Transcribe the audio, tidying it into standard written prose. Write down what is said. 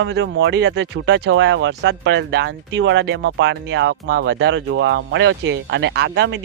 મિત્રો, મોડી રાત્રે છૂટાછવાયા વરસાદ પડેલ દાંતીવાડા ડેમમાં પાણીની આવકમાં વધારો જોવા મળ્યો છે અને આગામી.